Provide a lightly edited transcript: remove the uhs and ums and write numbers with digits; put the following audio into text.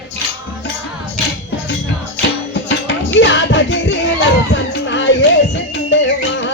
Yadagiri Narasanna ఏసిండే.